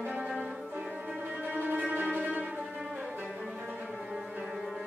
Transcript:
(no speech)